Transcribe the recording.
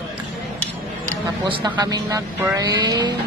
Tapos na kaming nag-pray.